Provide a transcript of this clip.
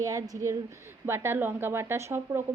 পেঁয়াজ, জিরের বাটা, লঙ্কা বাটা সব রকম।